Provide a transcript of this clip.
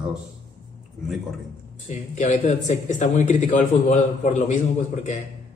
Común y corriente. Sí, que ahorita está muy criticado el fútbol por lo mismo, pues porque.